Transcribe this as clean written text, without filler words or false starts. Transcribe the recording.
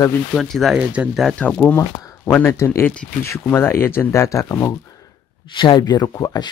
720 za a iya jan data 10, wannan 1080p shi kuma za a iya jan data kamar 15 ko 20.